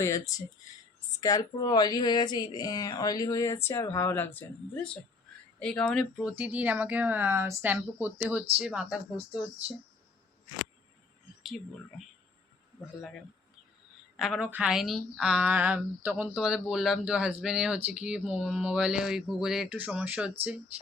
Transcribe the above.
হয়ে যাচ্ছে, স্ক্যাল্প পুরো অয়েলি হয়ে গেছে, অয়েলি হয়ে যাচ্ছে, আর ভালো লাগছে না, বুঝেছো? এই কারণে প্রতিদিন আমাকে শ্যাম্পু করতে হচ্ছে, মাথা ঘষতে হচ্ছে। কি বলবো, ভালো লাগে না। এখনও খাইনি। আর তখন তোমাদের বললাম তো হাজব্যান্ডের হচ্ছে কি মোবাইলে ওই গুগলে একটু সমস্যা হচ্ছে।